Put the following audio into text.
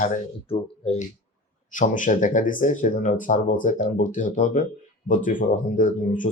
হাড়ে একটু এই সমস্যা দেখা দিছে, সেজন্য স্যার বলছে এখানে ভর্তি হতে হবে। ভর্তি হওয়ার আলহামদুলিল্লাহ তুমি।